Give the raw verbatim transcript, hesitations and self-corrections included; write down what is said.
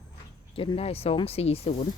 จนได้สองสี่ศูนย์